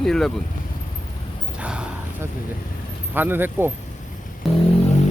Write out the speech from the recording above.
11. 자, 사실 이제 반은 했고.